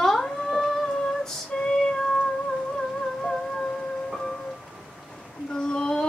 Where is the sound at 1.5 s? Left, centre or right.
Centre.